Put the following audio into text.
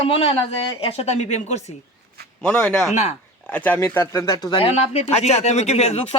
মনে হয় না যে এর সাথে আমি প্রেম করছি। মনে হয় না? না। আচ্ছা, আমি তার একটু জানি। এখন আপনি একটু আচ্ছা, তুমি কি ফেসবুক?